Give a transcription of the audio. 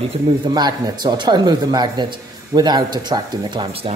You can move the magnet, so I'll try and move the magnet without attracting the clamp stand.